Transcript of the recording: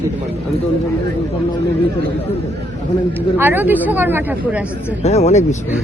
আমি তো অনুপম বলতাম না, লোক নিত না, বুঝছেন তো? এখন আমি কি করে আরো বিশ্বকর্মা ঠাকুর আসছে। হ্যাঁ, অনেক বিশ্বকর্মা।